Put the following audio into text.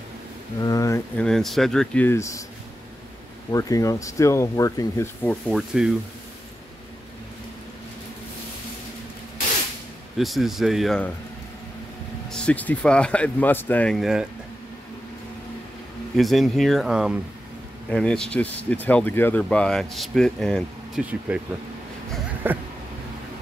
All right, and then Cedric is still working his 442. This is a 65 Mustang that is in here, and it's held together by spit and tissue paper.